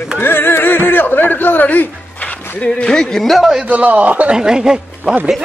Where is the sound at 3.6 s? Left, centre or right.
Right.